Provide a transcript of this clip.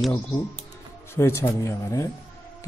ရောက်ကိုဆွဲချလို့ရပါတယ်။